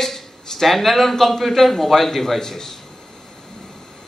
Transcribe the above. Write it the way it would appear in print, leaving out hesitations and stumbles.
Standalone computer, mobile devices.